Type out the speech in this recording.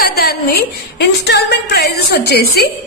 దాన్ని instalment prices వచ్చేసి.